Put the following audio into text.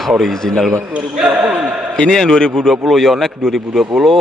Original banget. 2020 ini. Ini yang 2020, Yonex 2020.